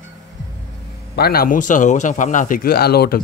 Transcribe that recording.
Bác nào muốn sở hữu sản phẩm nào thì cứ alo trực.